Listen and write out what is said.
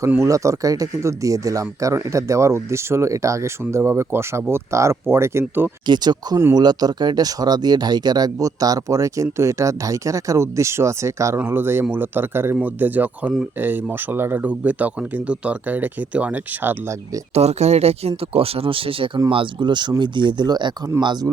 এখন মূলা তরকারিটা কিন্তু দিয়ে দিলাম, কারণ এটা দেওয়ার উদ্দেশ্য হলো এটা আগে সুন্দরভাবে কষাবো, তারপরে কিন্তু কিছুক্ষণ মূলা তরকারিটা সরা দিয়ে ঢাইকা রাখবো। তারপরে কিন্তু এটা ঢাইকা রাখার উদ্দেশ্য আছে, কারণ হলো যে এই মূলা তরকারির মধ্যে যখন এই মশলাটা ঢুকবে তখন কিন্তু তরকারিটা খেতে অনেক স্বাদ লাগবে। তরকারিটা কিন্তু কষানো শেষ, এখন মাছগুলো সুমি দিয়ে দিল। এখন মাছগুলো।